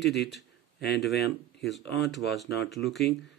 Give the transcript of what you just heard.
It, and when his aunt was not looking,